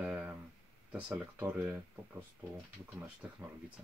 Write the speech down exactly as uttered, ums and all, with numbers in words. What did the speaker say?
te selektory po prostu wykonać w technologii C.